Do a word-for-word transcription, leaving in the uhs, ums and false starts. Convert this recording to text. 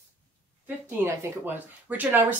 fifteen, I think it was. Richard and I were